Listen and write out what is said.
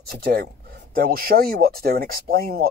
To do. They will show you what to do and explain what